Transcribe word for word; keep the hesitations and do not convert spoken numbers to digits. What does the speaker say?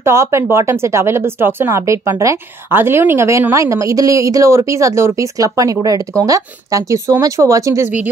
Top and bottom set available ஸ்டாக்ஸும் நான் update பண்ணுறேன். அதுலேயும் நீங்கள் வேணும்னா இந்த இதுலேயும் இதில் ஒரு பீஸ், அதில் ஒரு பீஸ் கிளப் பண்ணி கூட எடுத்துக்கோங்க. Thank you so much for வாட்சிங் this video.